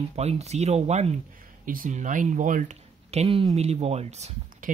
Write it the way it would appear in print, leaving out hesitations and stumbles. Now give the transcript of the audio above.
0.01 is 9 volt 10 millivolts.